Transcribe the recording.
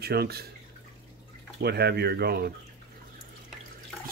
Chunks, what have you, are gone.